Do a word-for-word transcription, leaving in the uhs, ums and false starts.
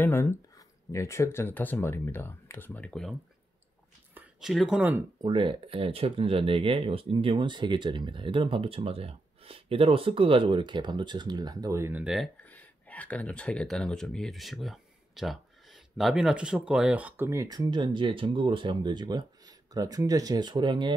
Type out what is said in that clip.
는 예, 최적전자 다섯 마리입니다. 다섯 마리고요. 실리콘은 원래 예, 최적전자 네 개, 인듐은 세 개짜리입니다. 얘들은 반도체 맞아요. 얘들하고 섞어가지고 이렇게 반도체 성질을 한다고 되어 있는데 약간은 좀 차이가 있다는 거 좀 이해해 주시고요. 자, 납이나 주석과의 합금이 충전지의 전극으로 사용되어지고요. 그러나 충전 시에 소량의